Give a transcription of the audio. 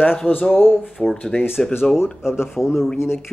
That was all for today's episode of the PhoneArena